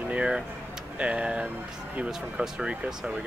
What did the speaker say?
Engineer, and he was from Costa Rica, so we